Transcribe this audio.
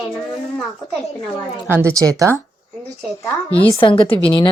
మాకు తెలిపినవాడు. అందుచేత అందుచేత ఈ సంగతి వినిన.